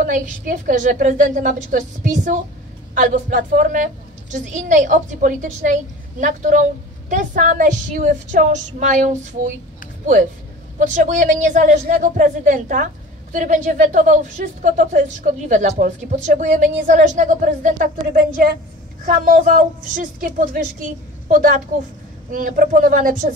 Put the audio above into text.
Na ich śpiewkę, że prezydentem ma być ktoś z PiSu albo z Platformy, czy z innej opcji politycznej, na którą te same siły wciąż mają swój wpływ. Potrzebujemy niezależnego prezydenta, który będzie wetował wszystko to, co jest szkodliwe dla Polski. Potrzebujemy niezależnego prezydenta, który będzie hamował wszystkie podwyżki podatków proponowane przez